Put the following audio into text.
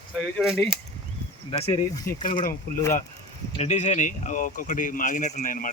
So ఇవి చూడండి దశేరి, ఇక్కడ కూడా ఫుల్గా రెడీస్ అయినాయి, ఒక్కొక్కటి మాగినట్టు ఉన్నాయి అన్నమాట.